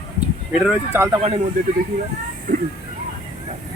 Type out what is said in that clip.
এটা রয়েছে চালতা পানের মধ্যে, একটু দেখিয়ে দাও।